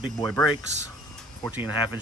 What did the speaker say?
Big boy brakes, 14.5 inch.